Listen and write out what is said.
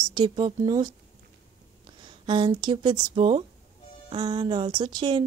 Tip of nose and cupid's bow and also chin.